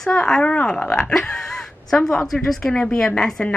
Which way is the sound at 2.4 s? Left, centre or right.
Centre.